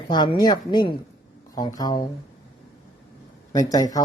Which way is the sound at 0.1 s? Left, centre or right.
Centre.